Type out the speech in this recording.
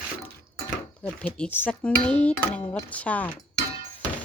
เพิ่มเผ็ดอีกสักนิดหนึ่งรสชาติ